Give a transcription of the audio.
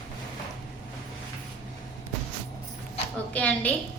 Okay అండి.